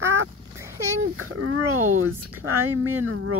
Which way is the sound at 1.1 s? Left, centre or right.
Right.